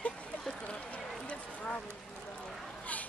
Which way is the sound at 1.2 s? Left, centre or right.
Left.